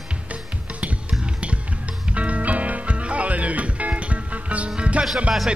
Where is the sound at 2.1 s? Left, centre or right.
Right.